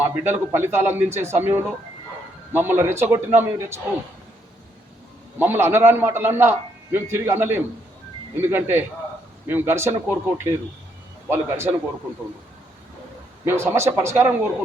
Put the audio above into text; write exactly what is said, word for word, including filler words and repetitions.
మా బిడ్డలకు ఫలితాలు అందించే సమయంలో మమ్మల్ని రెచ్చగొట్టినా మేము రెచ్చిపోము. మమ్మల్ని అనరాని మాటలన్నా మేము తిరిగి అనలేము. ఎందుకంటే మేము ఘర్షణ కోరుకోవట్లేదు, వాళ్ళు ఘర్షణ కోరుకుంటున్నారు. మేము సమస్య పరిష్కారం కోరుకుంటున్నాం.